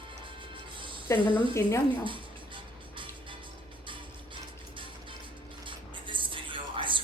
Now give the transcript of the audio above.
เส้นขนมจีนเหนียวเหนียว In this video, I